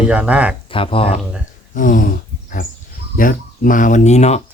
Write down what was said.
ญานาค ครับพ่อ นั่นแหละ อืมครับเดี๋ยวมาวันนี้เนาะ